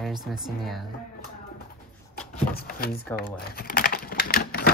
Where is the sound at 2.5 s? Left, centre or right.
Left.